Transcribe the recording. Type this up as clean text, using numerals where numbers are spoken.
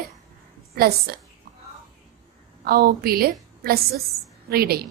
Plus, ആ OPയിൽ plus read ചെയ്യും.